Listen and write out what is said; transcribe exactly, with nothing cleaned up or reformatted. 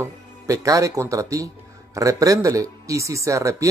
Pecare contra ti, repréndele, y si se arrepiente,